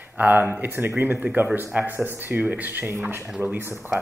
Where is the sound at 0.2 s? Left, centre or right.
Right.